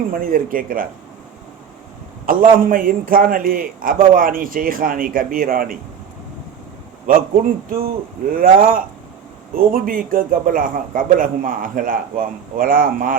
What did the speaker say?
மனிதர் கேட்கிறார், அல்லாஹும்ம இன்கான் அலி அபவானி ஷெய்ஹானி கபீரானி வ குன்து லா உகுபீக்க கபலஹுமா அகலா வலா.